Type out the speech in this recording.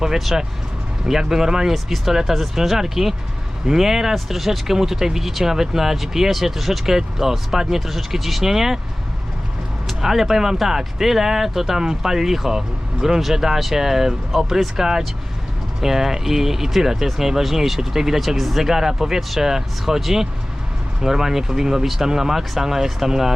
Powietrze jakby normalnie z pistoleta, ze sprężarki. Nieraz troszeczkę mu tutaj widzicie nawet na GPS-ie, troszeczkę, o, spadnie troszeczkę ciśnienie. Ale powiem wam tak, tyle to tam pal licho. Grunt, że da się opryskać i tyle, to jest najważniejsze. Tutaj widać, jak z zegara powietrze schodzi. Normalnie powinno być tam na maksa, no jest tam na